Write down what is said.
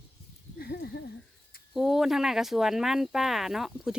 พูนทางนั้นก็สวนมันป้าเนาะผู้